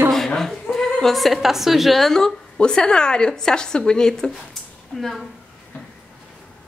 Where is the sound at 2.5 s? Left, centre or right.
Centre.